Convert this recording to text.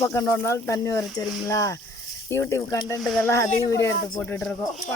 பக்கம் நோண்டினாலும் தண்ணி வரும், சரிங்களா? யூடியூப் கண்டென்ட்டுக்கெல்லாம் அதையும் வீடியோ எடுத்து போட்டுட்ருக்கோம்.